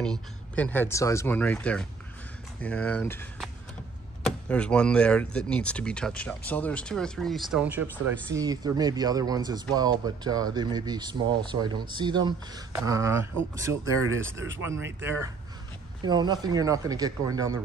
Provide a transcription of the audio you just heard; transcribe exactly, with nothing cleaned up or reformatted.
Pinhead size one right there. And there's one there that needs to be touched up. So there's two or three stone chips that I see. There may be other ones as well, but uh, they may be small, so I don't see them. Uh, oh, so there it is. There's one right there. You know, nothing you're not gonna get going down the